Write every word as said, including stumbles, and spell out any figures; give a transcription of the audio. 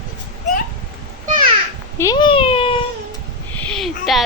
তা।